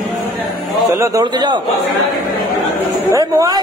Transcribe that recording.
चलो दौड़ के जाओ। ए मोबाइल।